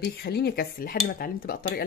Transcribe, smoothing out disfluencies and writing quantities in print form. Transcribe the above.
بيخليني اكسل لحد ما اتعلمت بقى الطريقة.